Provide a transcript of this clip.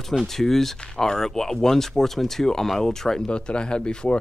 Sportsman 2s, or one Sportsman 2 on my old Triton boat that I had before.